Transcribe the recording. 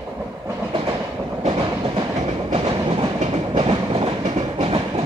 (no speech)